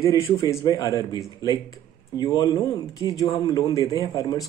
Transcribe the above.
Major issue faced by RRBs, like you all know कि जो हम लोन देते हैं फार्मर्स।